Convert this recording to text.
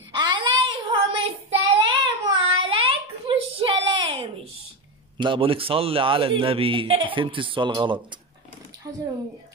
عليهم السلام وعليكم السلامش. لا، بقولك صلي على النبي، انت فهمت السؤال غلط. حضرموت.